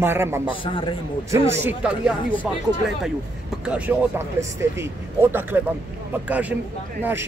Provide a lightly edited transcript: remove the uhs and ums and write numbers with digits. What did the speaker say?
Maramama. Sanremo. Zamisli, Italijani ovako gledaju. Pa kaže, odakle ste vi? Odakle vam? Pa kažem, naši.